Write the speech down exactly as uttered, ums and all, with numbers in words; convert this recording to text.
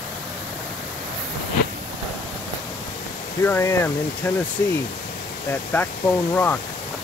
Here I am in Tennessee at Backbone Rock.